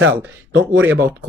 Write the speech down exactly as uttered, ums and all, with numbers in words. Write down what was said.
Don't worry about.